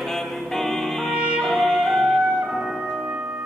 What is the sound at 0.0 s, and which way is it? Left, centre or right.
Music, centre.